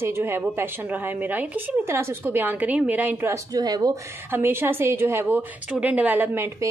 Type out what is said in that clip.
से जो है वो पैशन रहा है मेरा, या किसी भी तरह से उसको बयान करें, मेरा इंटरेस्ट जो है वो हमेशा से जो है वो स्टूडेंट डेवलपमेंट पे।